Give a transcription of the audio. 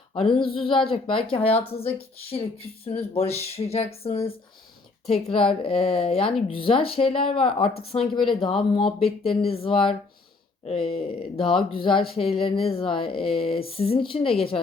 Aranız düzelecek. Belki hayatınızdaki kişiyle küssünüz, barışacaksınız. Tekrar yani güzel şeyler var. Artık sanki böyle daha muhabbetleriniz var. Daha güzel şeyleriniz var. Sizin için de geçerli.